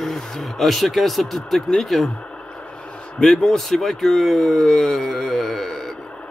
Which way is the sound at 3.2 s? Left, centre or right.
Centre.